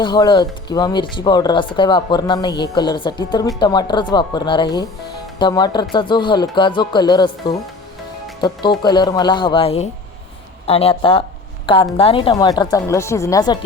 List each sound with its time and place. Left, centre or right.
0.0 s speech: centre